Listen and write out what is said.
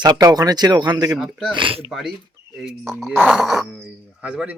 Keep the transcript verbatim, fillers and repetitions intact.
সাপটা ওখানে ছিল, ওখান থেকে সাপটা বাড়ির এই ইয়ে হাঁসবাড়ি।